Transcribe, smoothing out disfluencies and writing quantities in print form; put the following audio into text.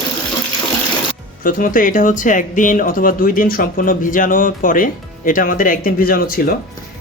প্রথমত এটা হচ্ছে একদিন অথবা 2 দিন সম্পূর্ণ ভিজানোর পরে, এটা আমাদের একদিন ভিজানো ছিল।